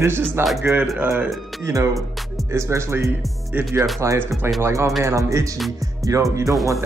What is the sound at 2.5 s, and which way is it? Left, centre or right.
Speech, right.